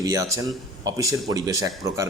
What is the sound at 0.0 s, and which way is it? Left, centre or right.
Speech, centre.